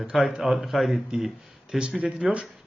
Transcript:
kaydettiği tespit ediliyor.